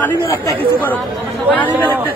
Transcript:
একটা কিছু করো।